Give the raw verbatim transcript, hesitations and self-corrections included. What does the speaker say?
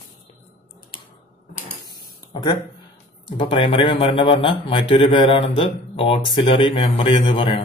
Okay, ഇപ്പൊ primary മെമ്മറിനെ പറഞ്ഞ മറ്റൊരു പേരാണെന്ത്? ഓക്സിലറി മെമ്മറി എന്ന് പറയുന്നത്.